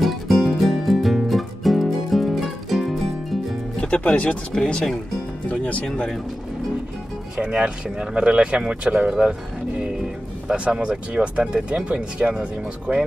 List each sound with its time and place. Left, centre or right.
0.0 s music: centre
3.8 s speech: left
7.3 s speech: right
9.8 s music: centre
10.5 s speech: right